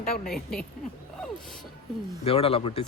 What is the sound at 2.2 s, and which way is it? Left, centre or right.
Speech, centre.